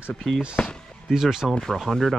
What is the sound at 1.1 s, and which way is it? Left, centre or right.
Speech, centre.